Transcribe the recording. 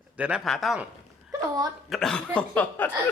เดินหน้าผาต้อง กระโดด กระโดด